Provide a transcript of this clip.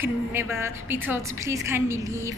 Can never be told to please kindly leave.